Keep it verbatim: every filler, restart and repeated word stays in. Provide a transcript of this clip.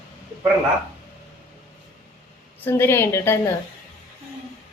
ഇപ്പഴല്ല. സുന്ദരിയായിട്ടുണ്ട് കേട്ടോ ഇന്ന്.